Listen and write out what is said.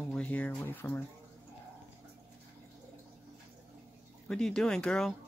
Over here, away from her. What are you doing, girl?